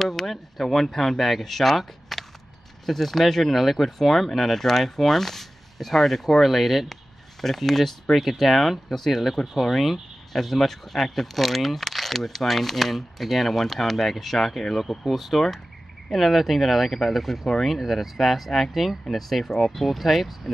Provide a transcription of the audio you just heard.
Equivalent to a 1 pound bag of shock. Since it's measured in a liquid form and not a dry form, it's hard to correlate it, but if you just break it down, you'll see the liquid chlorine has as much active chlorine you would find in, again, a 1 pound bag of shock at your local pool store. And another thing that I like about liquid chlorine is that it's fast acting and it's safe for all pool types. And